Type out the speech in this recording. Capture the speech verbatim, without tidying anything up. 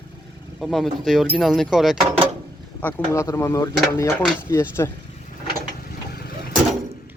O, mamy tutaj oryginalny korek. Akumulator mamy oryginalny japoński jeszcze.